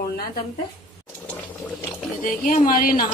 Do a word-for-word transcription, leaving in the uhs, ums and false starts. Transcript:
छोड़ना है दम पे। ये देखिए हमारी।